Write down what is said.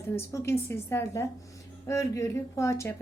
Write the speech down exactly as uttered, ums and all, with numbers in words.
Bugün sizlerle örgülü poğaça.